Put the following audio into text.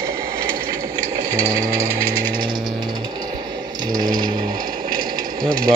Goodbye.